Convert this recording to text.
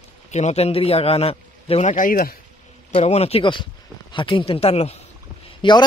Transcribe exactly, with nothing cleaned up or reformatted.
Que no tendría ganas de una caída. Pero bueno, chicos, hay que intentarlo. Y ahora